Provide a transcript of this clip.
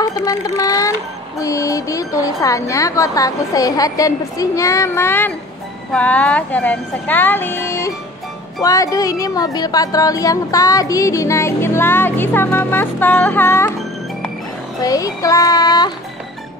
Teman-teman. Widih, tulisannya kotaku sehat dan bersih nyaman. Wah, keren sekali. Waduh, ini mobil patroli yang tadi dinaikin lagi sama Mas Talha. Baiklah.